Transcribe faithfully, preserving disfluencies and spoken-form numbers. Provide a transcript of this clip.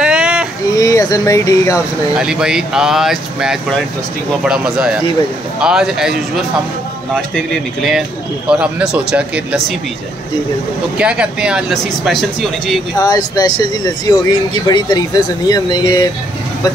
जी हसन भाई ठीक है, आप सुनाइए। अली भाई, आज मैच बड़ा इंटरेस्टिंग हुआ, बड़ा मज़ा आया। जी भाई। आज एज यूजुअल हम नाश्ते के लिए निकले हैं और हमने सोचा कि लस्सी पी जाए। जी बिल्कुल। तो क्या कहते हैं, आज लस्सी स्पेशल सी होनी चाहिए कोई? आज स्पेशल सी लस्सी होगी, इनकी बड़ी तारीफ़ें सुनी है हमने, ये।